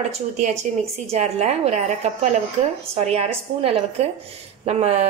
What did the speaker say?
உடச்சி ஊற்றியாச்சு மிக்சி ஜாரில். ஒரு அரை கப் அளவுக்கு, சாரி அரை ஸ்பூன் அளவுக்கு நம்ம